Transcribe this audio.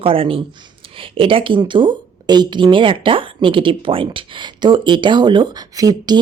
করা নেই। এটা কিন্তু এই ক্রিমের একটা নেগেটিভ পয়েন্ট। তো এটা হলো 15।